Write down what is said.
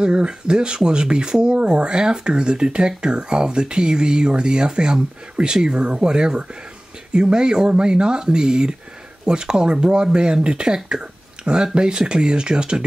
This was before or after the detector of the TV or the FM receiver or whatever. You may or may not need what's called a broadband detector. Now that basically is just a